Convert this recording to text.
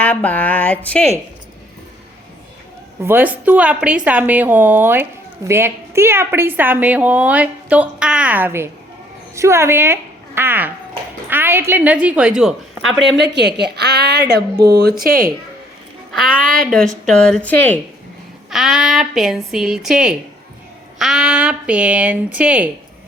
બા છે. વસ્તુ આપણી સામે હોય, વ્યક્તિ આપણી સામે હોય તો આ આવે. શું આવે? આ. આ એટલે નજીક હોય. જુઓ, આપણે એમ લખીએ કે આ ડબ્બો છે, આ ડસ્ટર છે, આ પેન્સિલ છે, આ પેન છે.